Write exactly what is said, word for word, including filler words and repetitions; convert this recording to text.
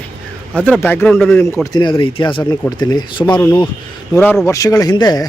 ಅದರ ಬ್ಯಾಕ್ಗ್ರೌಂಡನ್ನು ನಿಮ್ಗೆ ಕೊಡ್ತೀನಿ, ಅದರ ಇತಿಹಾಸವನ್ನು ಕೊಡ್ತೀನಿ. ಸುಮಾರು ನೂ ನೂರಾರು ವರ್ಷಗಳ ಹಿಂದೆ.